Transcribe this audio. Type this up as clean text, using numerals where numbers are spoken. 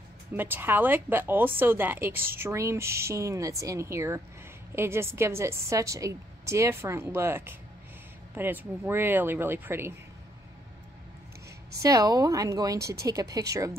Metallic, but also that extreme sheen that's in here. It just gives it such a different look, but it's really, really pretty. So I'm going to take a picture of